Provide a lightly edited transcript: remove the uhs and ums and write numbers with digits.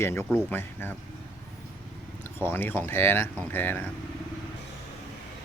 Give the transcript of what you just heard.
ปลี่ยนยกลูกไหมนะครับ ของนี้ของแท้นะของแท้นะครับ